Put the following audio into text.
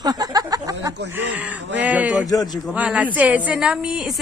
Encore jeune, ça va. Ouais. Encore jeune, c'est comme Voilà, c'est un ami.